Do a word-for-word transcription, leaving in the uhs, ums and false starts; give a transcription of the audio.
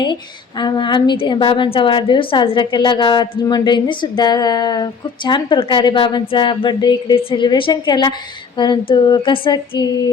आम- आम्ही ते बाबांचा वाढदिवस साजरा केला. गावातील मंडळींनीसुद्धा खूप छान प्रकारे बाबांचा बड्डे इकडे सेलिब्रेशन केला. परंतु कसं की.